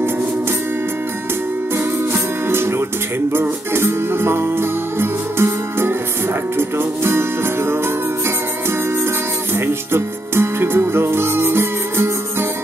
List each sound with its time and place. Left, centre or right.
2.1 s music: right
9.6 s music: right